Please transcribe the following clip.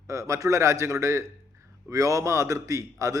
മറ്റുള്ള രാജ്യങ്ങളുടെ വ്യോമ അതിർത്തി അത്